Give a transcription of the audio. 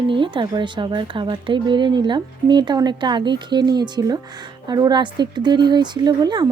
নিয়ে তারপরে সবার খাবারটাই বেড়ে নিলাম। মেয়েটা অনেকটা আগেই খেয়ে নিয়েছিল, আর ওর আসতে একটু দেরি হয়েছিল বলে।